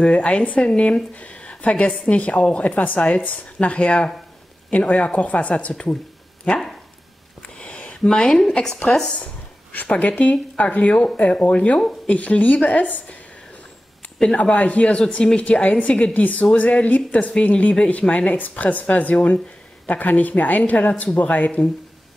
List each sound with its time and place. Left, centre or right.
0.0 s speech: left
3.6 s speech: left
7.5 s a sound: left
8.1 s a woman's voice: centre
9.1 s speech: left
14.3 s speech: left